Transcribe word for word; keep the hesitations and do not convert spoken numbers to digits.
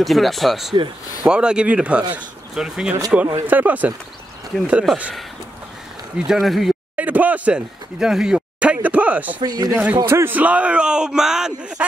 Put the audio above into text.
Give me that purse. Yeah. Why would I give you the purse? Is there anything in it? Go on. Take the purse then. Take the purse. You don't know who you. Take the purse then. You don't know who you're. Take the purse. You don't know who Too slow, old man.